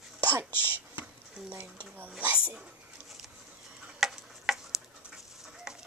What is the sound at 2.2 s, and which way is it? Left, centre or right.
Speech, right.